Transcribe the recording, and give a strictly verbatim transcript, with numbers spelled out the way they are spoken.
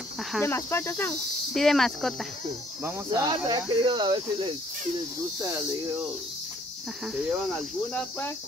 Ajá. ¿De mascota son? Sí, de mascota. Vamos a... No, te ha querido a ver si les, si les gusta, le digo, Ajá. se llevan alguna, pues.